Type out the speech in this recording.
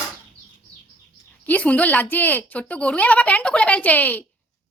কি সুন্দর লাগছে ছোট্ট গরু। এ বাবা, প্যান্টও খুলে ফেলছে।